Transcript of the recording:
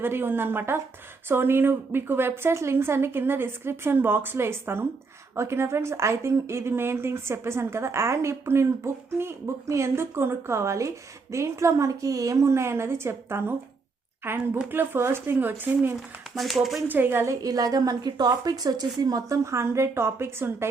ఉందన్నమాట. సో నేను మీకు వెబ్సైట్ లింక్స్ అన్ని కింద డిస్క్రిప్షన్ బాక్స్లో ఇస్తాను, ఓకేనా friends? I think ఇది మెయిన్ థింగ్స్ చెప్పేశాను కదా. అండ్ ఇప్పుడు నేను బుక్ని ఎందుకు కొనుక్కోవాలి, దీంట్లో మనకి ఏమున్నాయన్నది చెప్తాను. అండ్ బుక్లో ఫస్ట్ థింగ్ వచ్చి నేను మనకి ఓపెన్ చేయగాలి ఇలాగ మనకి టాపిక్స్ వచ్చేసి మొత్తం 100 టాపిక్స్ ఉంటాయి.